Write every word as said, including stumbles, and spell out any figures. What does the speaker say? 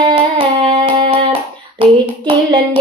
பித்திலன்.